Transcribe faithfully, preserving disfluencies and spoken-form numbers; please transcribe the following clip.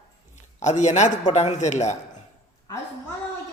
அது என்னத்துக்கு போட்டாங்கன்னு தெரியல. அது சும்மா தான்.